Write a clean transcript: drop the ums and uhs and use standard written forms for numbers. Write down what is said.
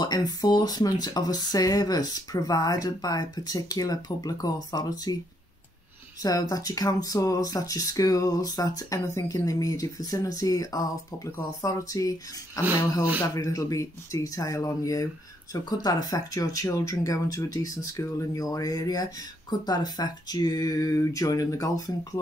Enforcement of a service provided by a particular public authority. So that's your councils, that's your schools, that's anything in the immediate vicinity of public authority, and they'll hold every little bit detail on you. So could that affect your children going to a decent school in your area? Could that affect you joining the golfing club?